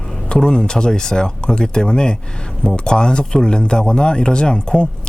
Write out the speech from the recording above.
도로는 젖어 있어요. 그렇기 때문에 뭐 과한 속도를 낸다거나 이러지 않고.